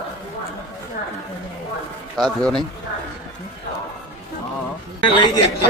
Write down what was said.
આ થયો નહીં.